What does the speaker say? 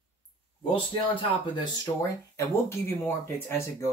We'll stay on top of this story, and we'll give you more updates as it goes.